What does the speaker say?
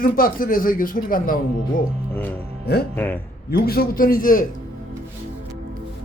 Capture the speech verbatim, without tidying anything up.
박스라서 이게 소리가 안 나오는 거고, 음. 예? 네. 여기서부터는 이제.